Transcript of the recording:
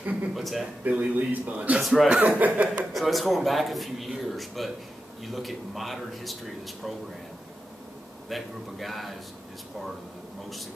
What's that? Billy Lee's bunch. That's right. So it's going back a few years, but you look at modern history of this program, that group of guys is part of the most